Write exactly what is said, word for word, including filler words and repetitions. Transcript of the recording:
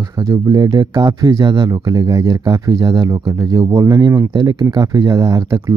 उसका जो ब्लेड है काफ़ी ज़्यादा लोकल है गाइस यार, काफ़ी ज़्यादा लोकल है, जो बोलना नहीं मांगता है लेकिन काफ़ी ज़्यादा हर तक।